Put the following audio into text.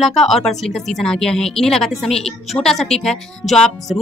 का और पर्सलिन का सीजन आ गया है। इन्हें लगाते समय एक छोटा सा टिप है जो आप जरूर।